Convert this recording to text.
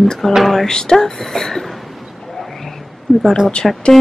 It's got all our stuff. We got all checked in.